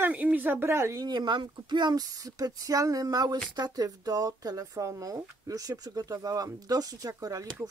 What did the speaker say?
I mi zabrali, nie mam. Kupiłam specjalny mały statyw do telefonu. Już się przygotowałam do szycia koralików.